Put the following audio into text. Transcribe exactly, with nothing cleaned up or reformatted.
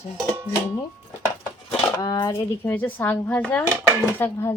ঘুগনি। আর এদিকে হয়েছে শাক ভাজা, কলমি শাক ভাজা।